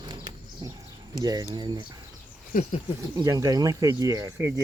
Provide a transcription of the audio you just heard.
แย่ไงเนี่ย ยังไงไม่เคยแย่เคยแ